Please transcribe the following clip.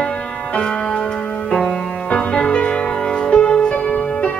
(no speech)